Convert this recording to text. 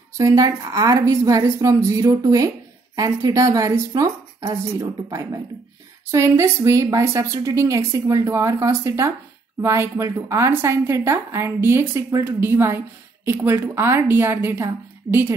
So in that r is varies from 0 to a and theta varies from 0 to pi by 2. So in this way, by substituting x equal to r cos theta, y equal to r sin theta and dx equal to dy equal to r dr d theta.